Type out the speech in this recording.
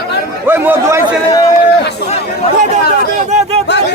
ওই মধু আইছে রে।